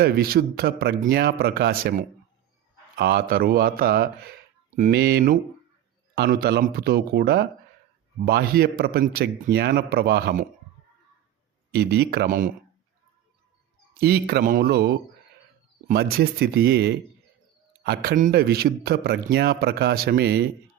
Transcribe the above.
విశుద్ధ ప్రజ్ఞాప్రకాశము. ఆ తరువాత నేను అను తలంపుతో కూడా బాహ్య ప్రపంచ జ్ఞాన ప్రవాహము. ఇది క్రమము. ఈ క్రమంలో మధ్యస్థితియే అఖండ విశుద్ధ ప్రజ్ఞాప్రకాశమే.